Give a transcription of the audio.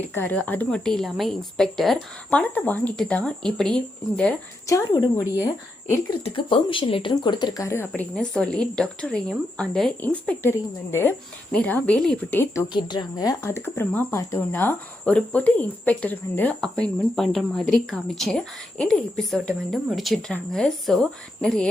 இருக்காரு. அது மட்டும் இல்லாமல் இன்ஸ்பெக்டர் பணத்தை வாங்கிட்டு தான் இப்படி இந்த சாரோட முடிய இருக்கிறதுக்கு பெர்மிஷன் லெட்டரும் கொடுத்துருக்காரு அப்படின்னு சொல்லி டாக்டரையும் அந்த இன்ஸ்பெக்டரையும் வந்து நேராக வேலையை விட்டே தூக்கிடுறாங்க. அதுக்கப்புறமா பார்த்தோம்னா ஒரு புது இன்ஸ்பெக்டர் வந்து அப்பாயின்மெண்ட் பண்ணுற மாதிரி காமிச்சு இந்த எபிசோட்டை வந்து முடிச்சிடுறாங்க. ஸோ நிறைய.